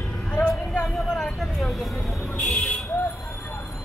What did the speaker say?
আর ওদিনকে আমি আবার আরেকটা বিয়ে হয়ে গেছে।